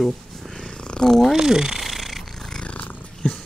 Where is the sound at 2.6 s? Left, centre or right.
Left.